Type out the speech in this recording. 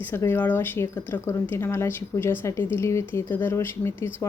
सगळी वाळू अशी एकत्र करून तिने मला अशी पूजासाठी दिली होती. तर दरवर्षी मी तीच.